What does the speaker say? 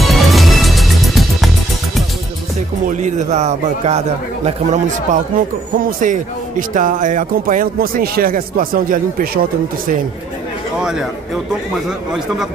Você como líder da bancada na Câmara Municipal, como você está acompanhando, como você enxerga a situação de Aline Peixoto no TCM? Olha, nós estamos